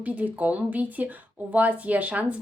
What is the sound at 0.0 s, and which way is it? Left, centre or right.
Speech, right.